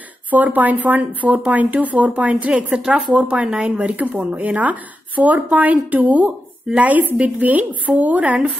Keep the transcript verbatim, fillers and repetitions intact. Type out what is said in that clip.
Four point one, four point two, four point three, etcetera four point nine வரைக்கும் போடணும். ஏன்னா four point two lies between four and.